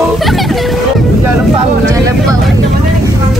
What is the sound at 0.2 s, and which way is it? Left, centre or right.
Music, centre.